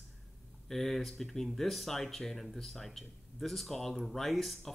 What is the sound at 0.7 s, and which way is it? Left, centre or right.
Speech, centre.